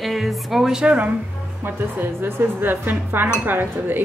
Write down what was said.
Is, well, we showed them what this is. This is the final product of the